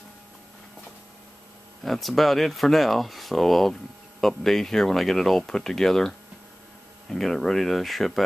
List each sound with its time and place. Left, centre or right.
1.8 s speech: centre